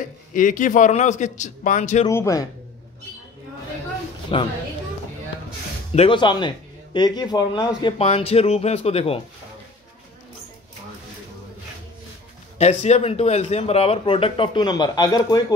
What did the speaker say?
एक ही फॉर्मूला, उसके 5-6 रूप हैं। देखो सामने एक ही फॉर्मूला, उसके 5-6 रूप हैं, उसको देखो। HCF into LCM बराबर product of to number. अगर कोई।